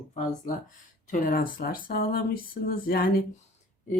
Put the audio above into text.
Fazla toleranslar sağlamışsınız. Yani.